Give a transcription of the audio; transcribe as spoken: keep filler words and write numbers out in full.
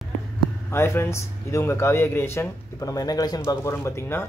Hi friends, இது உங்கள் Kavya creation. இப்போ நம்ம என்ன கலெக்ஷன் பார்க்க போகிறோம்னு பார்த்தீங்கன்னா,